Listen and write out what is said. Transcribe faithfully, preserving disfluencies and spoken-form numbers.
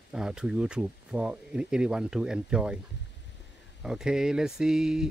uh, to YouTube for anyone to enjoy. Okay, let's see.